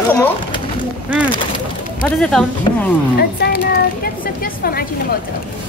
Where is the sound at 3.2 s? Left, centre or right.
Left.